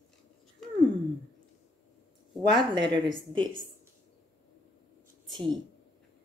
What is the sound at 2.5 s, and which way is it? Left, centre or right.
Speech, centre.